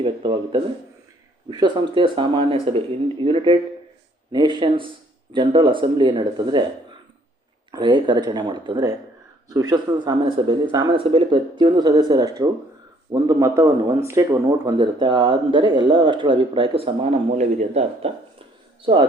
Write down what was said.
ವ್ಯಕ್ತವಾಗುತ್ತೆ. ಅಂದರೆ ವಿಶ್ವಸಂಸ್ಥೆಯ ಸಾಮಾನ್ಯ ಸಭೆ, United Nations general assembly ಏನು ಹೇಳುತ್ತಂದರೆ, ಹೇಗೆ ಕಾರ್ಯಾಚರಣೆ ಮಾಡುತ್ತಂದರೆ, ಸೊ ವಿಶ್ವಸಂಸ್ಥೆ ಸಾಮಾನ್ಯ ಸಭೆಯಲ್ಲಿ ಪ್ರತಿಯೊಂದು ಸದಸ್ಯ ರಾಷ್ಟ್ರವು ಒಂದು ಮತವನ್ನು, one state one vote ಹೊಂದಿರುತ್ತೆ. ಅಂದರೆ ಎಲ್ಲ ರಾಷ್ಟ್ರಗಳ ಅಭಿಪ್ರಾಯಕ್ಕೆ ಸಮಾನ ಮೌಲ್ಯವಿದೆ ಅಂತ ಅರ್ಥ. ಸೊ.